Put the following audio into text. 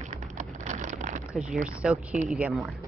Because you're so cute, you get more.